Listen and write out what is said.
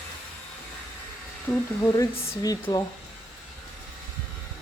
Тут горить світло.